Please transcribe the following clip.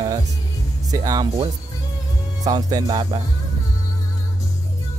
CR9 Sound Standard បាទ។